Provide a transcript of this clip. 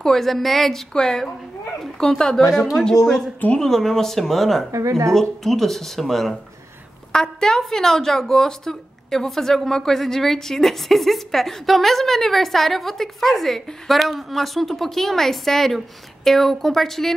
Coisa, é médico, é contador, é um Mas é que embolou monte de coisa. Tudo na mesma semana. É verdade. Embolou tudo essa semana. Até o final de agosto eu vou fazer alguma coisa divertida, vocês esperam. Pelo menos no meu aniversário eu vou ter que fazer. Agora, um assunto um pouquinho mais sério. Eu compartilhei